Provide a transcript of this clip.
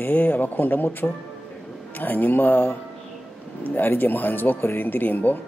Abakundamuco, hanyuma ari jye muhanzi ubakorera indirimbo.